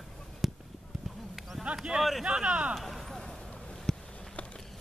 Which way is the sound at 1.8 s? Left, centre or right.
Centre.